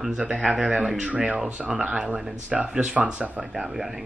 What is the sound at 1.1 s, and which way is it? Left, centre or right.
Speech, right.